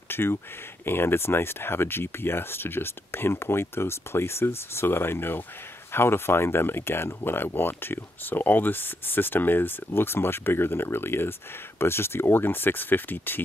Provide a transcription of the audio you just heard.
To, and it's nice to have a GPS to just pinpoint those places so that I know how to find them again when I want to. So all this system is, it looks much bigger than it really is, but it's just the Oregon 650T.